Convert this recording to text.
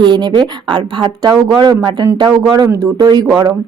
খেয়ে নেবে। আর ভাতটাও গরম, মাটনটাও গরম, দুটোই গরম।